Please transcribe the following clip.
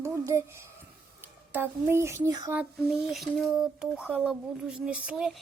Буде так, ми їхню ту халабуду знесли.